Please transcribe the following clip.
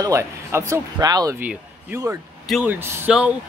By the way, I'm so proud of you. You are doing so